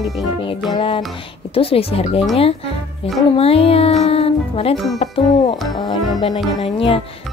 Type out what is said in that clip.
Di pinggir-pinggir jalan. Itu selisih harganya ternyata lumayan. Kemarin sempet tuh nyoba nanya-nanya.